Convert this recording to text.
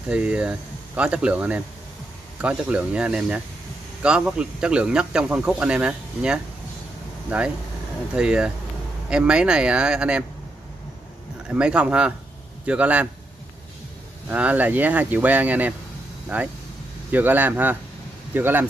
Thì có chất lượng anh em, có chất lượng nha anh em nhé, có chất lượng nhất trong phân khúc anh em nhé. Đấy, thì em máy này anh em, em máy không ha, chưa có làm, là giá 2,3 triệu nha anh em. Đấy, chưa có làm ha, chưa có làm.